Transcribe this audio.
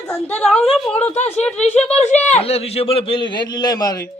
ધંધે લાવ ને, મોડો થાય, શેઠ રીશે પડશે. ભલે રીશે બળે, પેલી રેડલી લાય મારી.